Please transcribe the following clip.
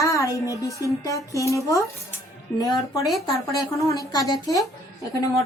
আর এই মেডিসিনটা খেয়ে নেব। নেওয়ার পরে তারপরে এখনও অনেক কাজ আছে। এখানে।